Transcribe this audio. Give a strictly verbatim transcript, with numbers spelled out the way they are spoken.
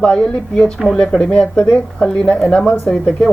ಬಾಯಲ್ಲಿ P H ಮೌಲ್ಯ ಕಡಿಮೆ ಆಗ್ತದೆ, ಹಲ್ಲಿನ ಎನಾಮಲ್ ಸವೆತಕ್ಕೆ.